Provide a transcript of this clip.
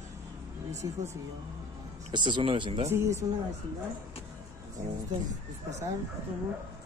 Mis hijos y yo. ¿Esta es una vecindad? Sí, es una vecindad. Si gustan, pues pasar, todo.